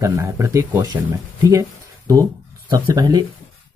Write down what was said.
करना है प्रत्येक क्वेश्चन में, ठीक है। तो सबसे पहले